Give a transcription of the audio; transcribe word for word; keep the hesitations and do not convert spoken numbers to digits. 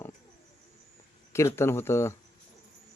कीर्तन होतं.